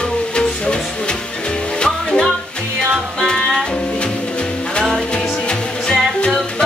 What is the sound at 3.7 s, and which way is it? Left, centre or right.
Music, left.